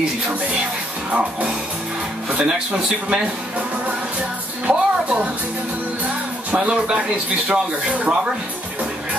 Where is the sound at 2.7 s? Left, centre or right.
Right.